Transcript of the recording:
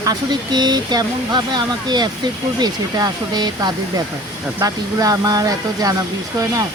আসলে কে কেমনভাবে আমাকে অ্যাকসেপ্ট করবে সেটা আসলে তাদের ব্যাপার, বাকিগুলো আমার এত জানা বিষয় না।